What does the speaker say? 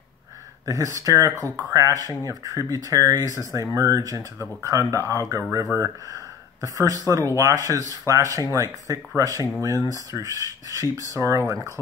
The hysterical crashing of tributaries as they merge into the Wakonda River, the first little washes flashing like thick rushing winds through sheep sorrel and